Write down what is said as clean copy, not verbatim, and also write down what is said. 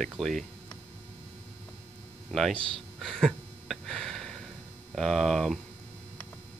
Nice.